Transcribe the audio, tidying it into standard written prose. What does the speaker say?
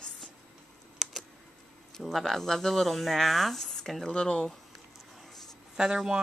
Love it. I love the little mask and the little feather wand.